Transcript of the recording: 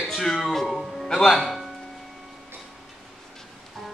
To Atlanta.